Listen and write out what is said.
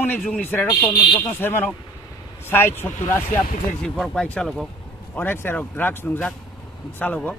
Ni jugni chwrairok to jotono sai mano, 60, 70, 80 aptwi khe si borok bike chalogo. Onek chwrairok drugs nungjak chalogo.